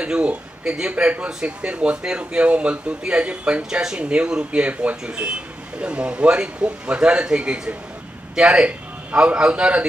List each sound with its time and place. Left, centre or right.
0.0 s a man's voice: centre